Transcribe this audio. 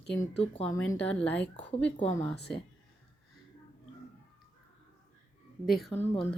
কিন্তু কমেন্ট আর লাইক খুবই কম আসে। দেখুন বন্ধু।